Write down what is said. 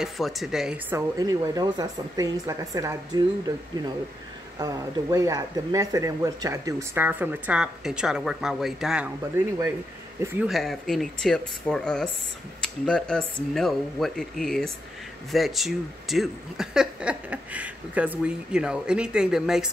For today. So anyway, those are some things, like I said, I do the method in which I do start from the top and try to work my way down. But anyway, if you have any tips for us, let us know what it is that you do. Because we, you know, anything that makes